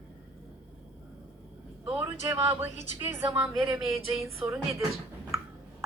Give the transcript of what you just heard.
Doğru cevabı hiçbir zaman veremeyeceğin soru nedir?